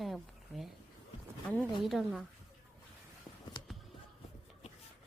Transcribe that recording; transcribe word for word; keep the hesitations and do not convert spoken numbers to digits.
왜? 안 돼, 일어나.